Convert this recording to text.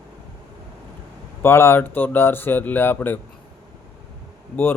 પાળા હટતો ડાર છે એટલે આપણે બોર.